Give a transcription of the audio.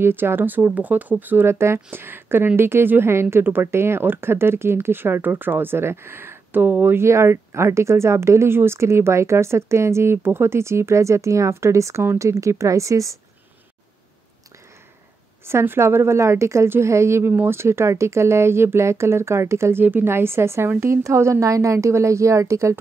ये चारों सूट बहुत खूबसूरत हैं। करंडी के जो हैं इनके दुपट्टे हैं और खदर की इनकी शर्ट और ट्राउज़र है। तो ये आर्टिकल्स आप डेली यूज़ के लिए बाय कर सकते हैं जी। बहुत ही चीप रह जाती हैं आफ्टर डिस्काउंट इनकी प्राइसेस। सनफ्लावर वाला आर्टिकल जो है ये भी most hit article है। ये ब्लैक कलर का आर्टिकल ये भी नाइस है। 17,990 वाला ये आर्टिकल।